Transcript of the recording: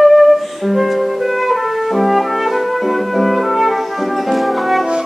(no speech)